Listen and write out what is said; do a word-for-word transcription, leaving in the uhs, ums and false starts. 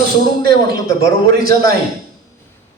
सोडून दे म्हटलं तर बरोबरीचं नाही.